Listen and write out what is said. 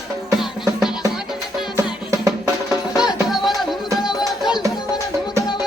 ప్రాణం గల ఓటును కాపాడవే. నడవర నువ్వు నడవర, చల్ నడవర నువ్వు నడవర.